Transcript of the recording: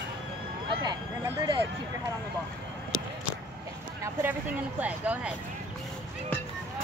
Okay, remember to keep your head on the ball. Okay, now put everything into play. Go ahead.